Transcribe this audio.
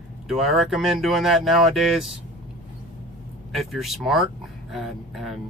Do I recommend doing that nowadays? If you're smart and